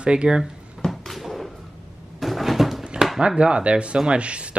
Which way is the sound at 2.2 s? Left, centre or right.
Centre.